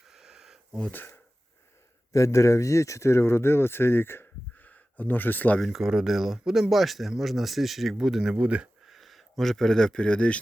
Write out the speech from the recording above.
От. 5 дерев є, 4 вродило цей рік. Одно щось слабенько вродило. Будемо бачити, може, на слідчий рік буде, не буде. Може, перейде в періодичний.